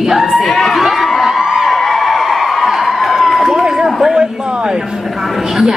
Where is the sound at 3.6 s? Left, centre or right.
Centre.